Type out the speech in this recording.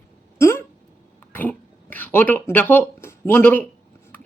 ও তো দেখো বন্ধুরা।